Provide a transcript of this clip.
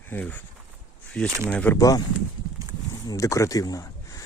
Є у мене верба декоративна.